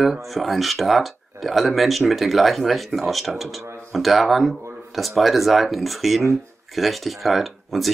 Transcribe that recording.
Für einen Staat, der alle Menschen mit den gleichen Rechten ausstattet, und daran, dass beide Seiten in Frieden, Gerechtigkeit und